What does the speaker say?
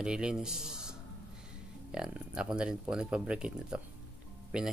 Nililinis. Yan, ako na rin po nagfabricate nito.